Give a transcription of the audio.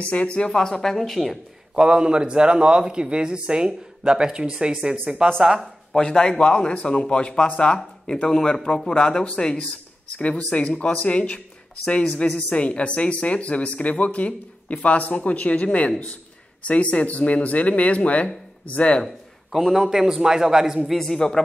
600 e eu faço uma perguntinha. Qual é o número de 0 a 9 que vezes 100 dá pertinho de 600 sem passar? Pode dar igual, né? Só não pode passar. Então o número procurado é o 6. Escrevo 6 no quociente. 6 vezes 100 é 600, eu escrevo aqui e faço uma continha de menos. 600 menos ele mesmo é 0. Como não temos mais algarismo visível para